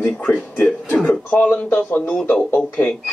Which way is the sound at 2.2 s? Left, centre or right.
Left.